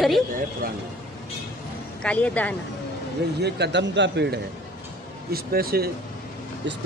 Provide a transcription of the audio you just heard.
है पुराना। कालिया दहन। ये कदम का पेड़ है। इस पे से।